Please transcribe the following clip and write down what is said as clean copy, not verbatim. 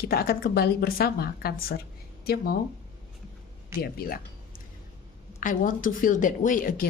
Kita akan kembali bersama, Cancer. Dia mau, dia bilang, "I want to feel that way again."